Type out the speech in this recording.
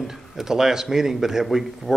At the last meeting, but have we